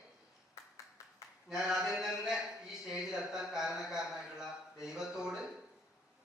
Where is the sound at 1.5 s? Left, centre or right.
Centre.